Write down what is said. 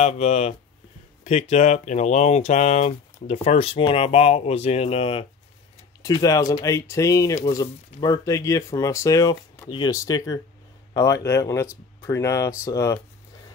I've picked up in a long time. The first one I bought was in 2018. It was a birthday gift for myself. You get a sticker. I like that one. That's pretty nice.